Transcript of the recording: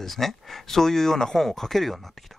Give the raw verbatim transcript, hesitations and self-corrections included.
ですね、そういうような本を書けるようになってきた。